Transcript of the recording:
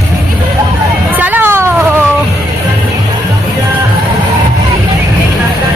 চলো।